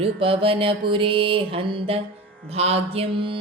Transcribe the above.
പവനപുരേ ഹന്ത ഭാഗ്യം.